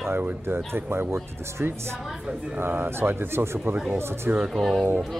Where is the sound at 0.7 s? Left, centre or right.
Right.